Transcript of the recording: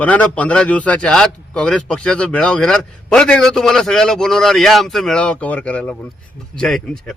मनानं 15 दिवसाच्या आत काँग्रेस पक्षाचा मेळावा घेणार. परत एकदा तुम्हाला सगळ्याला बोलवणार, या आमचा मेळावा कव्हर करायला म्हणून. जय हिंद, जय.